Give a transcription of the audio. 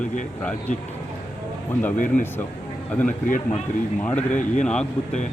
ರಾಜ್ಯಕ್ಕೆ ಒಂದು ಅವೇರ್ನೆಸ್ಸು ಅದನ್ನು ಕ್ರಿಯೇಟ್ ಮಾಡ್ತೀರಿ. ಈಗ ಮಾಡಿದ್ರೆ ಏನಾಗುತ್ತೆ?